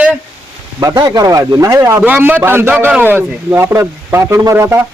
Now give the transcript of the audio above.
બધા કરવા દે નહીં આ ગામમાં ધંધો કરવો છે. આપણે પાટણમાં રહેતા.